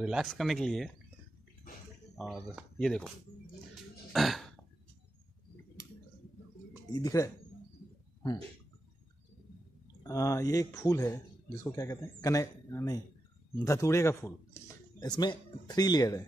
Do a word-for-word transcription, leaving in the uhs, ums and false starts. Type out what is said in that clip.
Relax करने के लिए। और ये देखो, ये दिख रहा है, हम्म आ, ये एक फूल है जिसको क्या कहते हैं, कने नहीं, धतूरे का फूल। इसमें थ्री लेयर है।